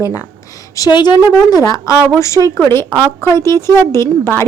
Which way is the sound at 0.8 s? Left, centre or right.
Left.